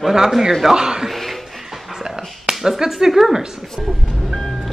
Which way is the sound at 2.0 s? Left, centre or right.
Centre.